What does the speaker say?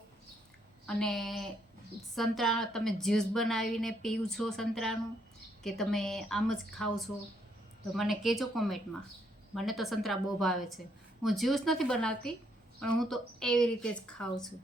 અને સંતરા તમે જ્યુસ બનાવીને પીવું છો સંતરાનું કે તમે આમ જ ખાઓ છો, તો મને કહેજો કોમેન્ટમાં. મને તો સંતરા બહુ ભાવે છે. હું જ્યુસ નથી બનાવતી, પણ હું તો એવી રીતે જ ખાઉં છું.